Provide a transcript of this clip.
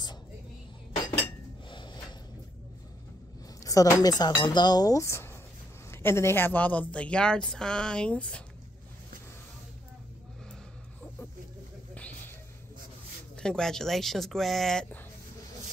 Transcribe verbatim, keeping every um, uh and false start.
So don't miss out on those. And then they have all of the yard signs. Congratulations, grad.